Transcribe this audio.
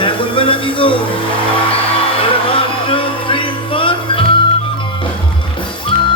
হ্যাঁ বলবে নাকি গো? 1, 2, 3, 4।